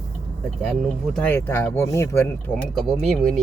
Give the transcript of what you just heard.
อาจารย์หนุ่มผู้ไทยถ้าบ่มีเพิ่นผมก็บ่มีมื้อนี้